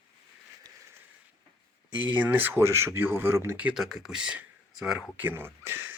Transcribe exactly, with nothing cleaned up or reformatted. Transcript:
І не схоже, щоб його виробники так якось зверху кинули.